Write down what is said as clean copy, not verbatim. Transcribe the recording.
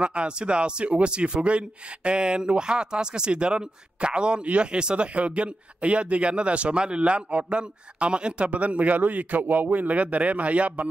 Aan sidaasi uga sii fogeyn. Waxaa taas kasii daran, kacdoon iyo xiisado xooggan ayaa deegaanada Somaliland oo dhan ama inta badan magaalooyinka waaweyn laga dareemahayaa.